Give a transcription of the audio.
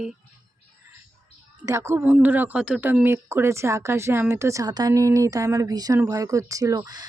দেখো বন্ধুরা, কতটা মেঘ করেছে আকাশে। আমি তো ছাতা নিইনি, তাই আমার ভীষণ ভয় করছিল।